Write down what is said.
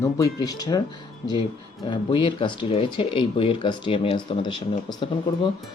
90 পৃষ্ঠার যে বইয়ের কাজটি রয়েছে, এই বইয়ের কাজটি আমি আজ তোমাদের সামনে উপস্থাপন করব।